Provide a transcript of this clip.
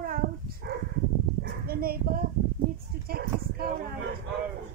Out. The neighbor needs to take his car out.